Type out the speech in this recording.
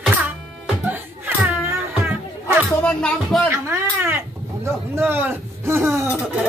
আর তোমার নাম কর? আমার। সুন্দর সুন্দর।